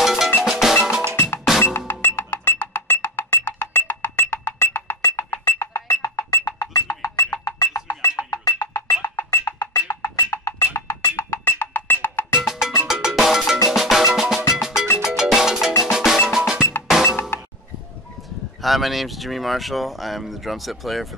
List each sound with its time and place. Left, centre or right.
0.0 s percussion: centre
1.1 s music: left
5.7 s music: left
8.7 s music: left
12.4 s music: centre
12.8 s cowbell: centre
13.7 s music: centre
15.8 s percussion: centre
16.3 s drum: centre
16.9 s music: centre
18.6 s speech: centre